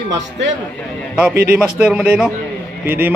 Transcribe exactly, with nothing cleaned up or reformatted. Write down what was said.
Master. Ah, P D Master man din, no? P D.